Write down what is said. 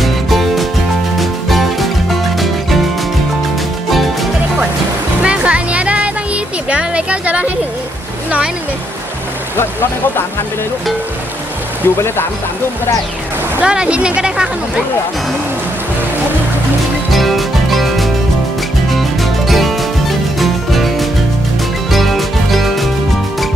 ไม่ได้กดแม่คะอันนี้ได้ตั้ง20แล้วเลยก็จะได้ให้ถึง100เลย ลดให้ครบ 3,000 ไปเลยลูก อยู่ไปเลย3 ทุ่มก็ได้ รอดอาทิตย์หนึ่งก็ได้ค่าขนมแล้ว เลยเหรอ?